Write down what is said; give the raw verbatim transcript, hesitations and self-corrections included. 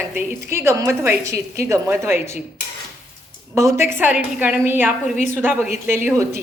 सांगते, इतकी गंमत व्हायची, इतकी गंमत व्हायची. बहुतेक सारी ठिकाणं मी यापूर्वीसुद्धा बघितलेली होती.